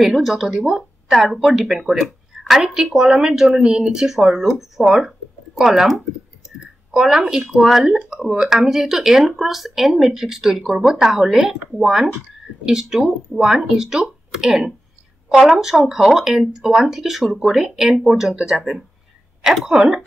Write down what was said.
Value যত দিব তার উপর ডিপেন্ড করে। আরেকটি কলামের জন্য নিয়ে নিচ্ছি for loop, for column, column equal, আমি যেহেতু n cross n matrix তৈরি করব তাহলে 1:1:n, column সংখ্যাও n 1 থেকে শুরু করে n পর্যন্ত যাবে। এখন